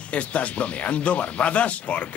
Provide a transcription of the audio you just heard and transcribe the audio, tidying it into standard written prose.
¿Estás bromeando, Barbadas? ¿Por qué?